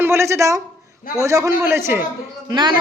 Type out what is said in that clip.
বলেছে দাও, ও যখন বলেছে না না।